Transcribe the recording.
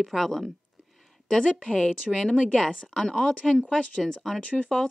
Problem. Does it pay to randomly guess on all 10 questions on a true-false?